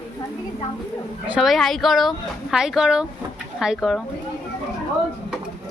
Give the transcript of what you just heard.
সবাই হাই করো, হাই করো, হাই করো।